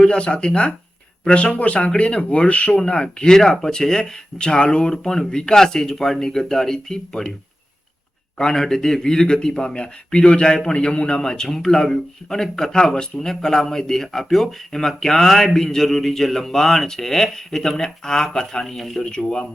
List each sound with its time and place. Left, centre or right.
0.0 s a man's voice: centre
8.4 s a man's voice: centre